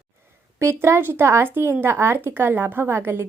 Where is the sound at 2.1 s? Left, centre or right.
Right.